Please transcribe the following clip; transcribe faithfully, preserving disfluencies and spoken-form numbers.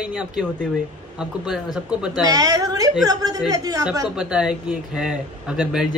ही नहीं आपके होते हुए। आपको प, सबको पता है, मैं ऐसा थोड़ी पूरा पूरा दिन रहती हूँ यहाँ पर। सबको पता है कि एक है, अगर बैठ।